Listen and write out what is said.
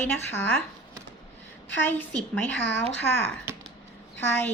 นะคะ ไพ่10ไม้เท้าค่ะ ไพ่